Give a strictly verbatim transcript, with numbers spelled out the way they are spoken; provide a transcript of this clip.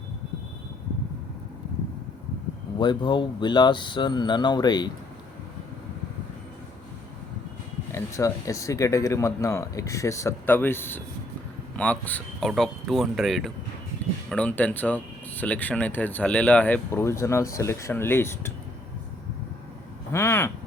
वैभव विलास ननवरे यांचं S C कॅटेगरीमधनं एकशे सत्तावीस marks out of two hundred म्हणून त्यांचं सिलेक्शन इथे झालेलं आहे. Provisional selection list.